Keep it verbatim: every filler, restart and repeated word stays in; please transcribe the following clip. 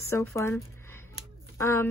So fun. Um,